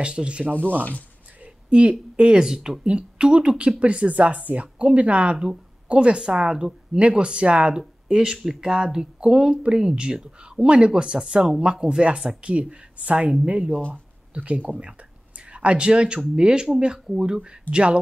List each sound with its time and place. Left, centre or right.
0.0 s speech: right
1.4 s a sound: right
2.4 s speech: centre
2.8 s speech: right
7.0 s speech: right
8.1 s speech: centre
12.4 s speech: right
17.4 s speech: right